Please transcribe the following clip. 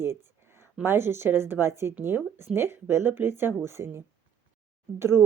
Майже через 20 днів з них вилуплюються гусені.